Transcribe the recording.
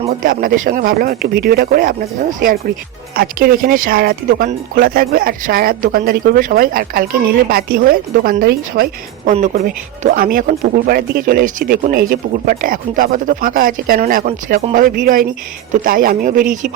মধ্যে আপনাদের সঙ্গে ভাবলাম একটু ভিডিওটা করে আপনাদের সঙ্গে শেয়ার করি। আজকের এখানে সারা রাতই দোকান খোলা থাকবে আর সারা রাত দোকানদারি করবে সবাই, আর কালকে নীলে বাতি হয়ে দোকানদারি সবাই বন্ধ করবে। তো আমি এখন পুকুর পাড়ের দিকে চলে এসেছি। দেখুন এই যে পুকুর পাড়টা এখন তো আপাতত ফাঁকা আছে, কেননা এখন সেরকমভাবে ভিড় হয়নি, তো তাই আমিও বেরিয়েছি।